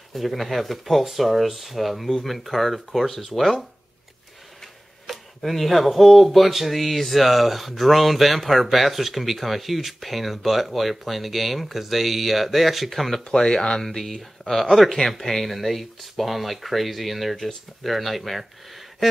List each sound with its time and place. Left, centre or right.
0.1 s speech: centre
5.0 s speech: centre
13.2 s speech: centre